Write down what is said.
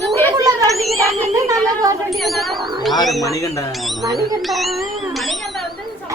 ஊருக்குள்ள பேசிக்கிறாங்கன்னு நாங்க சொல்லிக்கிட்டு இருக்கிறோம். யாரு மணிகண்டன்? மணிகண்டன். மணிகண்டன் வந்து.